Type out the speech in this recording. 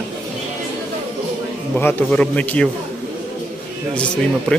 Багато виробників зі своїми принтерами.